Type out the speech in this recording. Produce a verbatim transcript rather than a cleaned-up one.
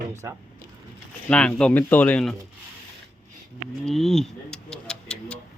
ล่างต้มเป็นโตเลยเนาะ อืม